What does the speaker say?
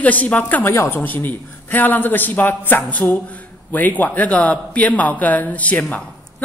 个细胞干嘛要有中心粒？它要让这个细胞长出微管那个鞭毛跟纤毛。